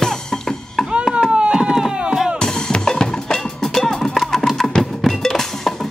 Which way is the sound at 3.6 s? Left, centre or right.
Centre.